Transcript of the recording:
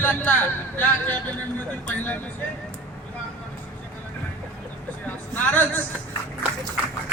आता त्या कॅबिनेटमध्ये पहिला विषय विना अनुदानित शिक्षकाला न्याय देण्याचा विषय असणारच.